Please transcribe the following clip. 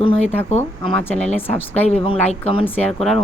হয়ে থাকো, আমার চ্যানেলে সাবস্ক্রাইব এবং like, comment, share করার।